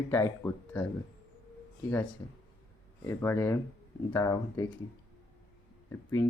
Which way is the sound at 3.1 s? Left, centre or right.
Centre.